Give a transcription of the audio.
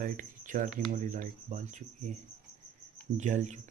Light की charging वाली light बल चुकी है, जल चुकी।